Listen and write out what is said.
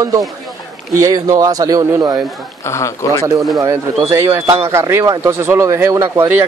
Y ellos no han salido ni uno de adentro. Ajá, correcto. No ha salido ni uno adentro. Entonces ellos están acá arriba, entonces solo dejé una cuadrilla.